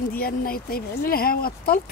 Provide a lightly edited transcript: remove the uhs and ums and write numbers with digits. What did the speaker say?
ديالنا يطيب على الهواء الطلق.